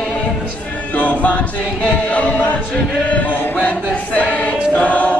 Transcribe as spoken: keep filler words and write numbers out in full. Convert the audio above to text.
Go marching in, go marching in. Oh, when the saints go.